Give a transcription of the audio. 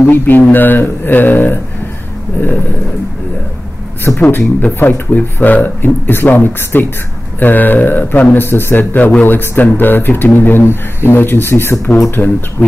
We've been supporting the fight with Islamic State. Prime Minister said we'll extend 50 million emergency support, and we